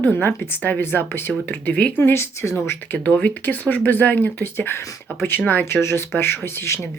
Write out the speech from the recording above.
На підставі записів у трудовій книжці, знову ж таки, довідки служби зайнятості, а починаючи вже з 1 січня.